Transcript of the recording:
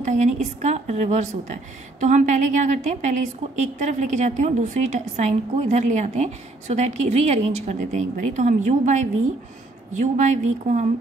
होता है, यानी इसका रिवर्स होता है। तो हम पहले क्या करते हैं, पहले इसको एक तरफ लेके जाते हैं और दूसरी साइन को इधर ले आते हैं, सो that कि रीअरेंज कर देते हैं एक बारी। तो हम u by v को हम